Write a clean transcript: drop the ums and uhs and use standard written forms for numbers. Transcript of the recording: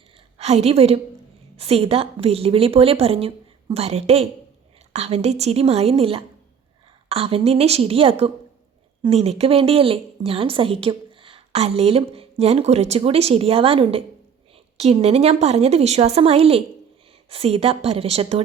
ഹരി വരും, സീത വെല്ലുവിളി പോലെ പറഞ്ഞു. വരട്ടെ. അവന്റെ ചിരി മായുന്നില്ല. അവൻ നിന്നെ ശരിയാക്കും. നിനക്ക് വേണ്ടിയല്ലേ ഞാൻ സഹിക്കും. അല്ലേലും ഞാൻ കുറച്ചുകൂടി ശരിയാവാനുണ്ട്. കിണ്ണന് ഞാൻ പറഞ്ഞത് വിശ്വാസമായില്ലേ? സീത പരവശത്തോടെ.